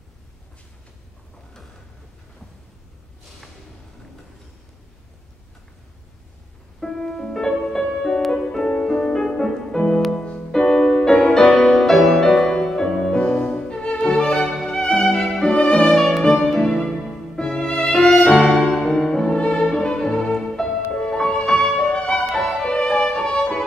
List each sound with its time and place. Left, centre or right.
6.8 s music: centre
17.8 s violin: centre
18.4 s music: centre